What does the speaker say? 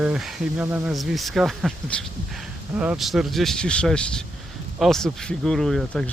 Imiona, nazwiska. No, 46 osób figuruje, także.